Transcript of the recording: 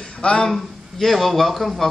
Yeah, well, welcome.